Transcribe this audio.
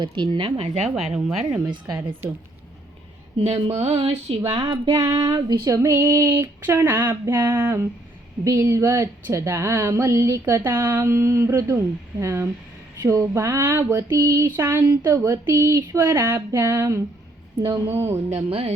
पार्वतींना माझा वारंवार नमस्कार असो. नम शिवाभ्या विषमे क्षणाभ्यां बिल्वच्छदा मल्लिकतां मृदुभ्यां शोभावती शांतवतीश्वराभ्यां नमो नमः.